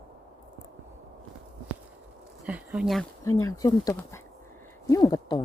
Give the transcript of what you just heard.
อ่ะ เฮาย่างชมต่อไป ยุงก็ตอม